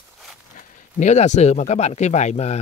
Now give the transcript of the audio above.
Nếu giả sử mà các bạn cây vải mà